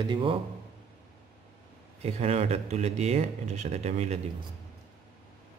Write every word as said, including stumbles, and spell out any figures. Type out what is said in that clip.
দিব, এখানেও এটা তুলে দিয়ে এটার সাথে এটা মিলে দিব।